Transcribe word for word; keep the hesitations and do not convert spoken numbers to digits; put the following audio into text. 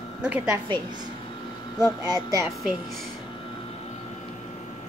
Look at that face. Look at that face.